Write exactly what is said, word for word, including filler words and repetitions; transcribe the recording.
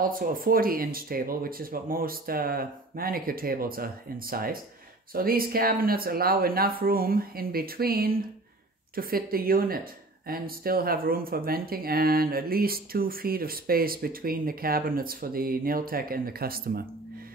Also a forty inch table, which is what most uh, manicure tables are in size. So these cabinets allow enough room in between to fit the unit and still have room for venting and at least two feet of space between the cabinets for the nail tech and the customer.